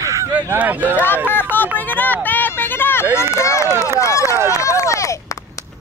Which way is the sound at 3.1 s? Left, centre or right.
Left.